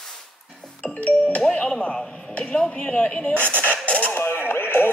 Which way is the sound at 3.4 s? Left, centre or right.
Right.